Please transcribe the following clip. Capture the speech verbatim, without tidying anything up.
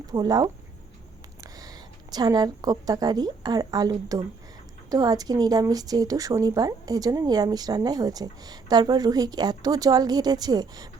পোলাও, ছানার কোপ্তাকারি আর আলুর দম। তো আজকে নিরামিষ, যেহেতু শনিবার, এই জন্য নিরামিষ রান্নাই হয়েছে। তারপর রুহি এত জল ঘেটেছে।